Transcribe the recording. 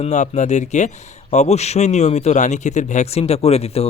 আপনাদেরকে অবশ্যই নিয়মিত রানীক্ষেতের ভ্যাকসিনটা করে দিতে হবে।